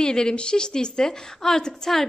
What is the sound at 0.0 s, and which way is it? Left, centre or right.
A woman's voice, centre.